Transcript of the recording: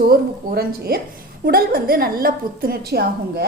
சோர்வு குறைஞ்சி உடல் வந்து நல்லா புத்துணர்ச்சி ஆகுங்க.